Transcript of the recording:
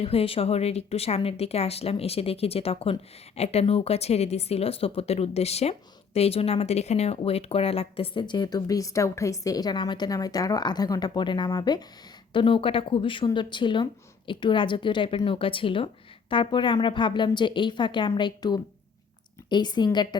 হয়ে শহরের একটু সামনের দিকে আসলাম, এসে দেখি যে তখন একটা নৌকা ছেড়ে দিছিল সোপোতের উদ্দেশ্যে। তো এই জন্য আমাদের এখানে ওয়েট করা লাগতেছে, যেহেতু ব্রিজটা উঠাইছে, এটা নামাইতে নামাইতে আরও আধা ঘন্টা পরে নামাবে। তো নৌকাটা খুবই সুন্দর ছিল, একটু রাজকীয় টাইপের নৌকা ছিল। তারপরে আমরা ভাবলাম যে এই ফাঁকে আমরা একটু এই সিঙ্গারটা।